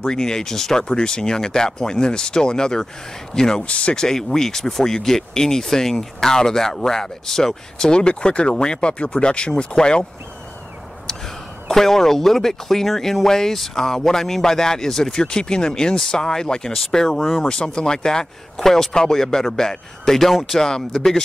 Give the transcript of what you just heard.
Breeding age and start producing young at that point, and then it's still another, 6-8 weeks before you get anything out of that rabbit. So it's a little bit quicker to ramp up your production with quail. Quail are a little bit cleaner in ways. What I mean by that is that if you're keeping them inside, like in a spare room or something like that, quail's probably a better bet. They don't, the biggest